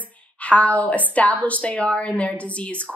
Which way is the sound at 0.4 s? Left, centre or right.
Left.